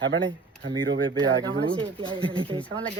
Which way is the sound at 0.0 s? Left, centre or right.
Right.